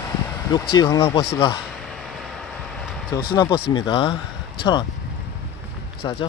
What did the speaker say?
욕지 관광버스가 저 순환버스입니다. 1,000원 싸죠?